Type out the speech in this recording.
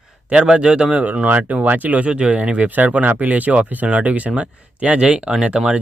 ત્યારબાદ જો તમે વાંચી લો છો, જો એની વેબસાઇટ પણ આપેલી છે ઓફિશિયલ નોટિફિકેશનમાં, ત્યાં જઈ અને તમારે.